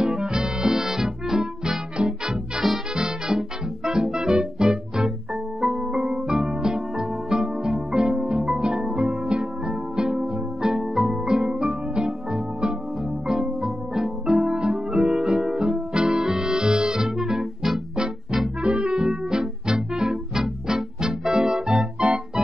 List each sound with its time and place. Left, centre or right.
0.0 s music: right
21.7 s music: right